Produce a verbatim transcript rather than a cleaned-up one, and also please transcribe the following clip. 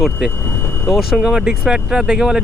করতে। তো ওর সঙ্গে আমার ডিস্ক প্যাডটা দেখে বলে।